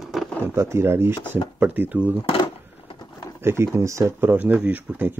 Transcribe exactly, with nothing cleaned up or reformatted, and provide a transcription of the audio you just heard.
Tentar tirar isto sem partir tudo. Aqui com um inseto para os navios, porque tem aqui.